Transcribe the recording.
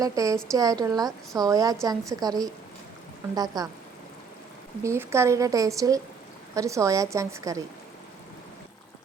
Tasty ആയിട്ടുള്ള soya chunks കറി ഉണ്ടാക്കാം. Beef കറിയുടെ ടേസ്റ്റിൽ ഒരു സോയാ ചങ്ക്സ് കറി.